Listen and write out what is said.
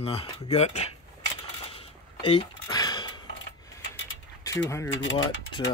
We got 8 200 watt